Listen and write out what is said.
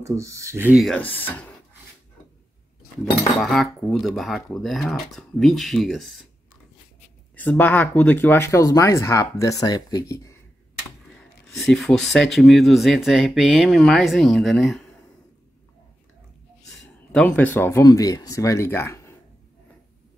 Gigas. Bom, Barracuda é rápido. 20 gigas. Esses Barracuda aqui eu acho que é os mais rápidos dessa época aqui. Se for 7200 RPM, mais ainda, né? Então, pessoal, vamos ver se vai ligar.